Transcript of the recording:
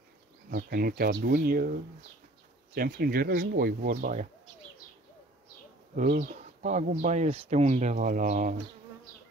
Dacă nu te aduni, te înfrânge războiul, vorba aia. Paguba este undeva la